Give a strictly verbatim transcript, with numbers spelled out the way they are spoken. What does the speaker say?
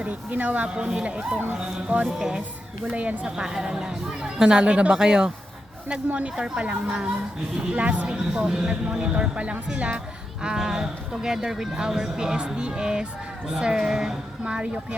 Ginawa po nila itong contest, Gulayan sa Paaralan. Nanalo na ba kayo? Nag-monitor pa lang, ma'am. Last week po, nag-monitor pa lang sila ah, together with our P S D S, Sir Mario.